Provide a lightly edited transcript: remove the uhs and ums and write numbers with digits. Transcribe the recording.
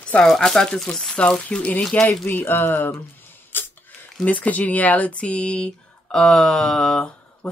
So I thought this was so cute, and it gave me Miss Congeniality, what's